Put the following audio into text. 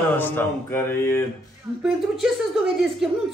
Ăsta. Un om care e... Pentru ce să-ți dovedesc eu? Nu.